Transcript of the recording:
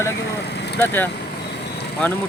की जात्या आणि.